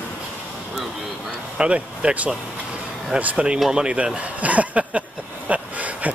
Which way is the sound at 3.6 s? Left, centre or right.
Centre.